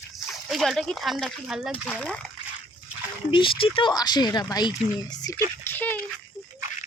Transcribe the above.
এই জলটা কি ঠান্ডা, কি ভালো লাগছে বলো। বৃষ্টি তো আসে এরা বাইক নিয়ে সিটি খেয়ে।